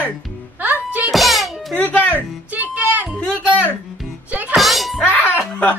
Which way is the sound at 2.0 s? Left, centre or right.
Left.